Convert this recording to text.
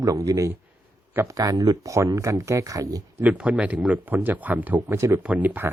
หลงอยู่ใน กับการหลุดพ้นการแก้ไข หลุดพ้นหมายถึงหลุดพ้นจากความทุกข์ไม่ใช่หลุดพ้นนิพพาน